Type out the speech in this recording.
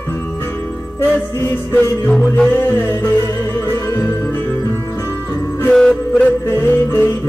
Existem mil mulheres que pretendem.